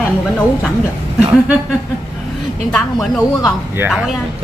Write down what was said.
Em mua bánh ú sẵn rồi. Em Tám có bánh ú con. Dạ. Tối á.